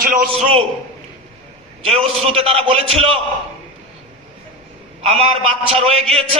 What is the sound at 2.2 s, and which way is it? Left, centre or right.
Speech, right.